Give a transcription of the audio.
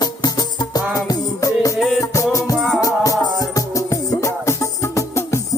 আমি যে তোমার হইয়াছি।